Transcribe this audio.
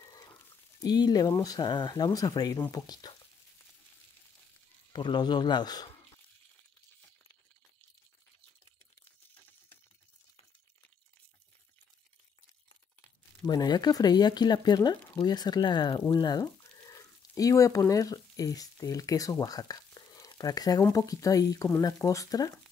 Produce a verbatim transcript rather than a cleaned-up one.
Y le vamos a, la vamos a freír un poquito por los dos lados. Bueno, ya que freí aquí la pierna, voy a hacerla a un lado y voy a poner este, el queso Oaxaca para que se haga un poquito ahí como una costra.